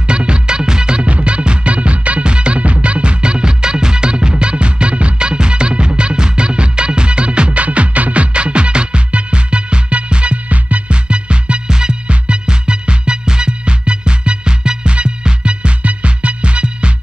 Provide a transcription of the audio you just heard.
(no speech)